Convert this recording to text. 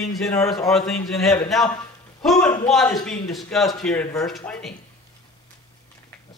In earth or things in heaven. Now, who and what is being discussed here in verse 20? Let's